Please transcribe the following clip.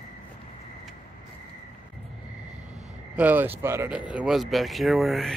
Well, I spotted it. It was back here where I